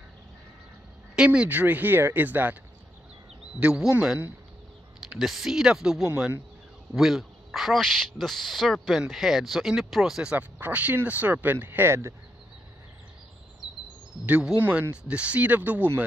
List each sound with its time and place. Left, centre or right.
1.1 s speech: centre
3.5 s speech: centre
10.3 s speech: centre
14.6 s speech: centre